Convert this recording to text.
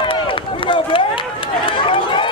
Here we go, Bear.